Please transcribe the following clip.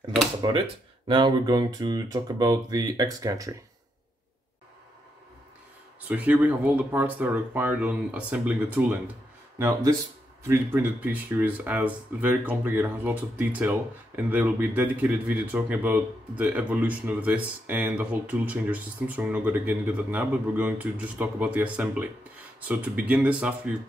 And that's about it. Now we're going to talk about the X-Gantry. So here we have all the parts that are required on assembling the tool end. Now this 3D printed piece here is as very complicated, has lots of detail, and there will be a dedicated video talking about the evolution of this and the whole tool changer system, so we're not going to get into that now, but we're going to just talk about the assembly. So to begin this, after you've